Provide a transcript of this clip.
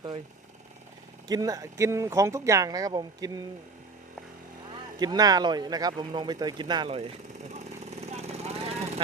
เตย กินของทุกอย่างนะครับผมกินหน้าอร่อยนะครับผมน้องใบเตยกินหน้าอร่อย